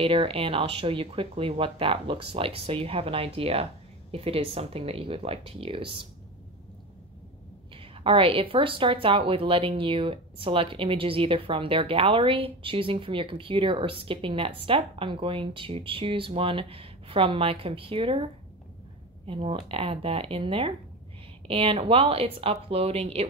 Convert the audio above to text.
And I'll show you quickly what that looks like so you have an idea if it is something that you would like to use. All right, it first starts out with letting you select images either from their gallery, choosing from your computer, or skipping that step. I'm going to choose one from my computer and we'll add that in there. And while it's uploading, it